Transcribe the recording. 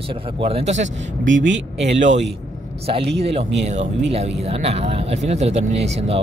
Se los recuerda. Entonces viví el hoy, salí de los miedos, viví la vida, nada. Al final te lo terminé diciendo.